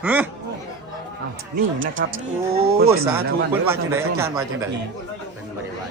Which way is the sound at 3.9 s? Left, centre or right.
Centre.